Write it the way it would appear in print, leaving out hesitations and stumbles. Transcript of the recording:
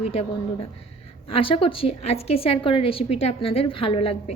বন্ধুরা, আশা করছি আজকে শেয়ার করা রেসিপিটা আপনাদের ভালো লাগবে।